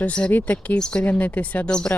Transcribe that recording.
При жарі такі вкорінитися добре.